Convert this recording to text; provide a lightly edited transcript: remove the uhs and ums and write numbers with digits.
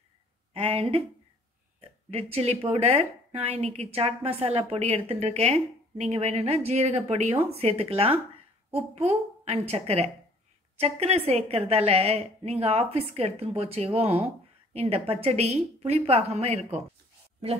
And red chilli powder. நான் இன்றைக்கி chat masala பொடி எடுத்துகிட்டு இருக்கேன். நீங்கள் வேணும்னா ஜீரக பொடியும் சேர்த்துக்கலாம். உப்பு அண்ட் சர்க்கரை. சர்க்கரை சேர்க்கறதால நீங்கள் ஆஃபீஸ்க்கு எடுத்துன்னு போச்சேவும் இந்த பச்சடி புளிப்பாகாமல் இருக்கும்.